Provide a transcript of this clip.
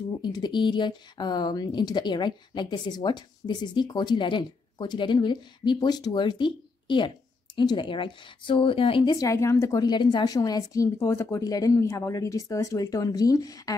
Into the area, into the air, right? Like this is what, this is the cotyledon. Cotyledon will be pushed towards the air, into the air, right? So in this diagram, the cotyledons are shown as green because the cotyledon we have already discussed will turn green.